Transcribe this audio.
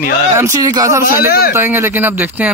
MC ने कहा था संडे को बताएंगे, लेकिन अब देखते हैं।